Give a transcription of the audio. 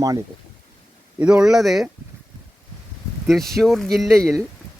ഇതുള്ളത് തൃശ്ശൂർ ജില്ലയിൽ.